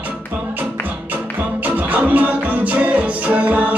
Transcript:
अम्मा तुझे सलाम।